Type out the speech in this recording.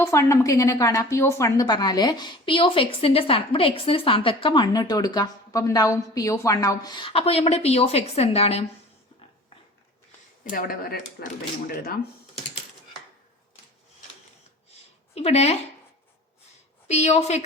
Of one നമുക്ക് എങ്ങനെ കാണാം? P of one എന്ന് പറഞ്ഞാൽ പി ഓഫ് എക്സിന്റെ സ്ഥാനം, ഇവിടെ എക്സിന്റെ സ്ഥാനത്തൊക്കെ വൺ ഇട്ട് കൊടുക്കുക. അപ്പം എന്താവും? P of one ആവും. അപ്പോൾ നമ്മുടെ P of X എന്താണ്? ഇതവിടെ വേറെ കളർ പെൻ കൊണ്ട് എഴുതാം. ഇവിടെ പി ഓഫ്